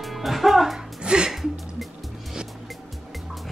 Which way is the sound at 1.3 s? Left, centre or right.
Centre.